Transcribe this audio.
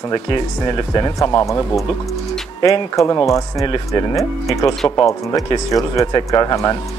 Arasındaki sinir liflerinin tamamını bulduk. En kalın olan sinir liflerini mikroskop altında kesiyoruz ve tekrar hemen